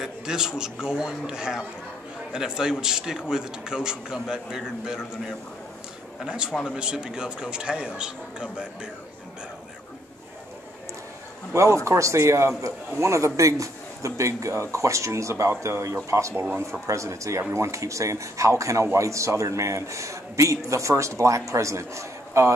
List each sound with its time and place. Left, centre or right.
0.0 s a man's voice: centre
11.5 s a man's voice: right